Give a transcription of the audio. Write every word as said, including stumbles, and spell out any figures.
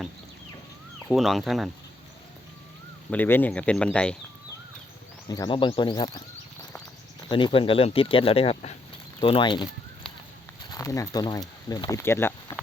คูหนองทั้งนั้น บริเวณนี้ก็เป็นบันได นี่ครับมาเบิ่งตัวนี้ครับ ตัวนี้เพิ่นก็เริ่มติดเกล็ดแล้วเด้ครับ ตัวน้อยนี่ พญานาคตัวน้อยเริ่มติดเกล็ดแล้ว